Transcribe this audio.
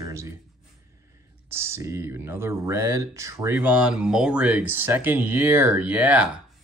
Jersey. Let's see, another red Trevon Moehrig, second year, yeah.